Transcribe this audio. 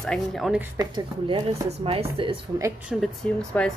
Ist eigentlich auch nichts Spektakuläres. Das meiste ist vom Action bzw.